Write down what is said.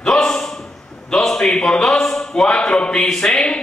2. 2 pi por 2, 4 pi.